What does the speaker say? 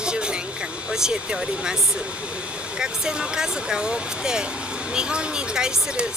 10年間教えております。学生の数が多くて、日本に対する。